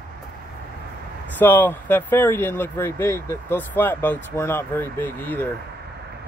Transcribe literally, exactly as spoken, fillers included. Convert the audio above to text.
So that ferry didn't look very big, but those flatboats were not very big either.